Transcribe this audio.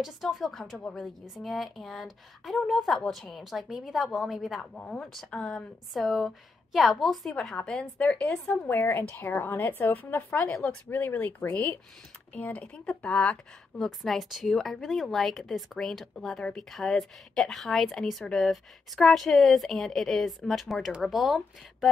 I just don't feel comfortable really using it, and I don't know if that will change. Like, maybe that will, maybe that won't. So yeah, we'll see what happens. There is some wear and tear on it. So from the front, it looks really, really great. And I think the back looks nice too. I really like this grained leather because it hides any sort of scratches and it is much more durable.